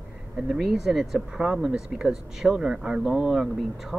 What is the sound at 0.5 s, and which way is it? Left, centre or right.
Speech, centre.